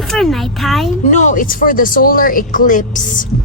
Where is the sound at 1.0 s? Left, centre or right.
Left.